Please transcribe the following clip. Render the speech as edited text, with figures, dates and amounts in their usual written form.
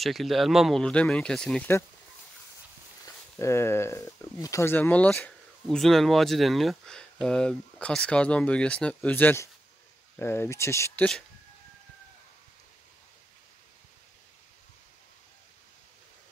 Şekilde elma mı olur demeyin kesinlikle. Bu tarz elmalar uzun elma ağacı deniliyor. Kars Kağızman bölgesine özel bir çeşittir.